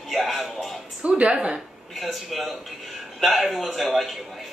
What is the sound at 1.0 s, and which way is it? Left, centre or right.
Speech, right.